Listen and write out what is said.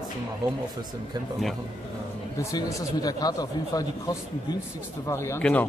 Mal Homeoffice im Camper machen. Deswegen ist das mit der Karte auf jeden Fall die kostengünstigste Variante. Genau.